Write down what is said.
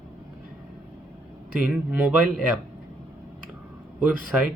3, mobile app, website.